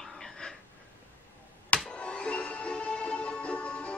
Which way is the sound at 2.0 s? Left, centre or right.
Left.